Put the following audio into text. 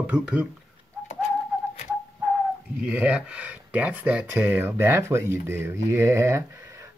Poop, poop. Yeah, that's that tail. That's what you do. Yeah.